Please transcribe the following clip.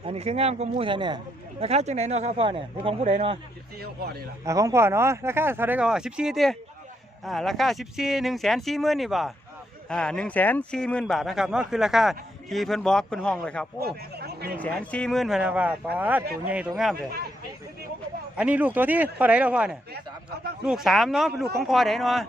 อันนี้คืองามกว่าหมู่แท้เนี่ยราคาจังไหนเนาะครับพ่อเนี่ยเป็นของผู้ใดเนาะ 14ของพ่อนี่ล่ะ ของพ่อเนาะราคาเท่าใดก็14ติ ราคา14 140,000นี่บ่140,000 บาทนะครับเนาะคือราคาที่เพิ่นบอกเพิ่นห้องไว้ครับโอ้140,000เพิ่นน่ะว่าปาดตัวใหญ่ตัวงามเลย อันนี้ลูกตัวที่เท่าใดแล้วพ่อเนี่ย ลูกสามเนาะเป็นลูกของพ่อใดเนาะ